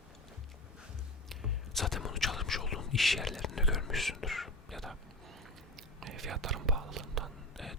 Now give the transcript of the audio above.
Zaten bunu çalışmış olduğun iş yerlerinde görmüşsündür. Ya da fiyatların pahalılığından.